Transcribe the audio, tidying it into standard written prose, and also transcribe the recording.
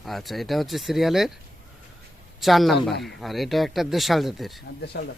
আচ্ছা, এটা হচ্ছে সিরিয়ালের 4 নাম্বার। আর এটা একটা দেশাল জাতের। হ্যাঁ, দেশাল।